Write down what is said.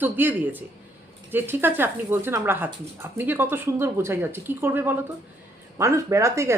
দিয়ে দিয়েছে যে ঠিক আছে, আপনি বলছেন আমরা হাতি, আপনি যে কত সুন্দর বোঝাই যাচ্ছে, কি করবে বলো তো? মানুষ বেড়াতে গেছে।